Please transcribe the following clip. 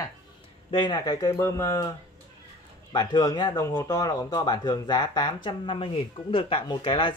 Đây là cái cây bơm bản thường nhá, đồng hồ to là ống to, bản thường giá 850.000 cũng được tặng một cái.